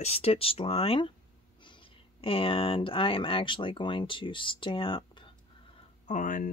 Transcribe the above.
Stitched Line, and I am actually going to stamp on